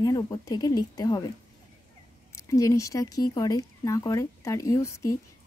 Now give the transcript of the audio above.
এর ওপর থেকে লিখতে হবে। জিনিসটা কী করে না করে, তার ইউজ কী।